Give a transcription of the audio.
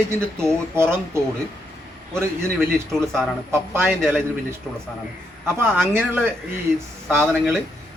ഇതിന്റെ പുറം തോട് ഇതിന് വലിയ ഇഷ്ടമുള്ള സാധനമാണ്. പപ്പായന്റെ ഇല ഇതിന് വലിയ ഇഷ്ടമുള്ള സാധനമാണ്. അപ്പോൾ അങ്ങനെയുള്ള ഈ സാധനങ്ങൾ.